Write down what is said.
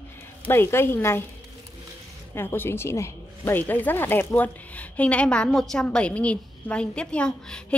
7 cây hình này. Này, cô chú anh chị này, 7 cây rất là đẹp luôn. Hình này em bán 170.000. Và hình tiếp theo, hình